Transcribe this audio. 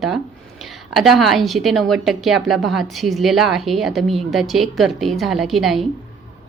आता हा 80 ते 90% आपला भात शिजलेला आहे. आता मी एकदा चेक करते झाला की नाही.